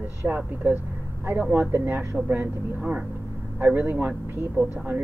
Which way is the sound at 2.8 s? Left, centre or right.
Centre.